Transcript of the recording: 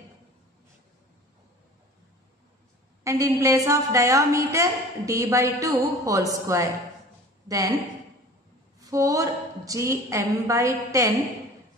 And in place of diameter d by 2 whole square. Then 4gm by 10.